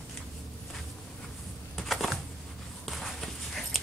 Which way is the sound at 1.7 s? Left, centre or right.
Centre.